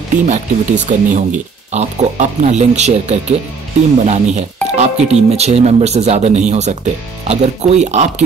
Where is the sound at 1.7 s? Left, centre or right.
Right.